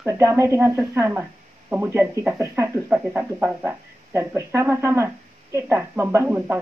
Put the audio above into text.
Berdamai dengan sesama, kemudian kita bersatu sebagai satu bangsa dan bersama-sama kita membangun bangsa.